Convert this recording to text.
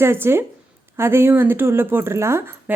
அதையும் வந்துட்டு உள்ளே போட்டுடலாம்.